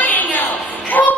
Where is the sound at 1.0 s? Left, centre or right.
Left.